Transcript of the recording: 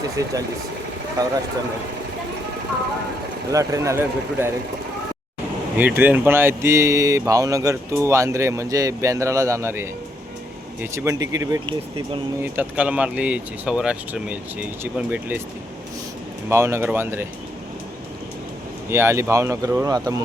46 Saurashtra mail. मला train आल्यावर भेटू डायरेक्ट. ही ट्रेन पण आहे ती भावनगर टू वांद्रे, म्हणजे बँद्राला जाणारी आहे. ह्याची पण तिकीट भेटली असती, पण मी तत्काल मारली याची सौराष्ट्र मेलची. हिची पण भेटली असती भावनगर वांद्रे. ही आली भावनगरवरून आता.